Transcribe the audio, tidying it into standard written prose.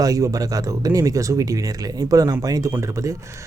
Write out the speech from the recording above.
வபரகாத்துஹு. கண்ணியமிக்க சூஃபி டிவி நேயர்களே, இப்போது நாம் பயணித்துக் கொண்டிருப்பது